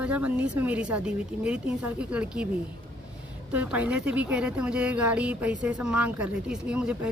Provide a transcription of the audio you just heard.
2019 में मेरी शादी हुई थी। मेरी 3 साल की एक लड़की भी है। तो पहले से भी कह रहे थे मुझे गाड़ी पैसे सब मांग कर रहे थे, इसलिए मुझे पहले।